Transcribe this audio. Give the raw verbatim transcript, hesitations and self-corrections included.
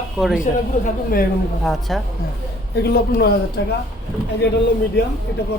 করই। বিছানাগুলো থাকবে মেহগনি কাঠ। আচ্ছা। হ্যাঁ, এগুলো আপনার নয় হাজার টাকা। এই যে এটা হলো মিডিয়াম, এটা।